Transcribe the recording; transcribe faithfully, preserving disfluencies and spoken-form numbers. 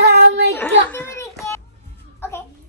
Oh my God. Do it again. Okay.